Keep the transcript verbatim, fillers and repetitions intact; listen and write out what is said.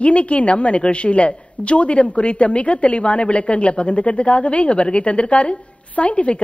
இன்னைக்கு நம்ம நிகழ்ச்சியில ஜோதிடம் குறித்த மிக தெளிவான விளக்கங்களை பகிர்ந்துக்கிறதுக்காகவே இங்க வருகை தந்திருக்காரு சயின்டிபிக்.